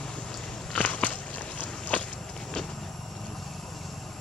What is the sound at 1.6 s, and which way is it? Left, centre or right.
Walk, left.